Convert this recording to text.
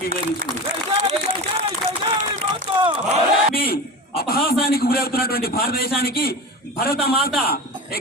అపహాసానికి గురవుతున్నటువంటి భారతదేశానికి భరతమాత.